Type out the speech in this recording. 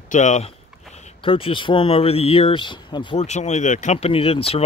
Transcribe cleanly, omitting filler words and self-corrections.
Coaches for them over the years. Unfortunately, the company didn't survive.